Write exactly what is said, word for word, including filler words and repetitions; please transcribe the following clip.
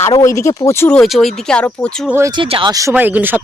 আরও ওইদিকে প্রচুর হয়েছে, ওইদিকে আরও প্রচুর হয়েছে। যাওয়ার সময় এগুলো সব।